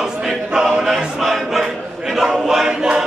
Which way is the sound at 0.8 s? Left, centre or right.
Centre.